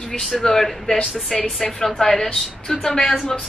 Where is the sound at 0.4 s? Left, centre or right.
Centre.